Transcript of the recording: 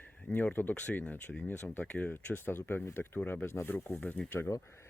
Nieortodoksyjne, czyli nie są takie czysta zupełnie tektura, bez nadruków, bez niczego.